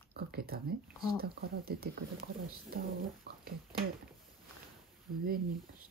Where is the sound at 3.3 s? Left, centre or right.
Right.